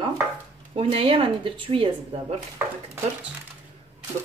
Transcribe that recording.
وهنايا راني درت شوية زبدة برك، ما كثرتش.